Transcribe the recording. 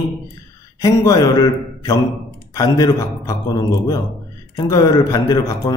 행과 열을 반대로 바꿔놓은 거고요. 행과 열을 반대로 바꿔놓은.